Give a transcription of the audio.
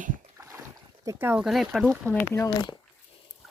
แต่เก่าก็เลยปลาดุกพ่อแม่พี่น้องเลย